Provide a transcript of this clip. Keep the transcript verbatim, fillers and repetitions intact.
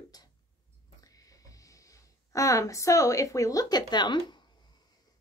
Um, so if we look at them,